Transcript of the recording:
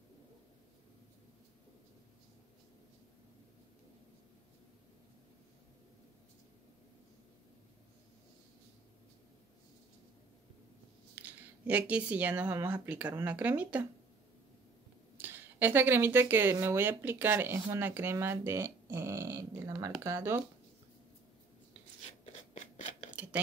Y aquí sí ya nos vamos a aplicar una cremita. Esta cremita que me voy a aplicar es una crema de la marca Dove, que está